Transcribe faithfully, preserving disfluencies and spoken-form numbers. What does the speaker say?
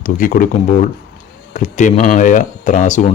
തൂക്കിക്കൊടുക്കുമ്പോൾ കൃത്യമായ ത്രാസ്.